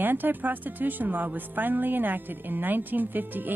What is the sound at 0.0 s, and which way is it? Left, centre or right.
Speech, right.